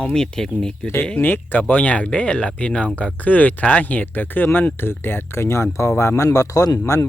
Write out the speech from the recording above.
มีเทคนิคอยู่เด้ เทคนิคก็บ่ยากเด้ล่ะพี่น้อง ก็คือสาเหตุก็คือมันถืกแดดก็ย้อนเพราะว่ามันบ่ทน มัน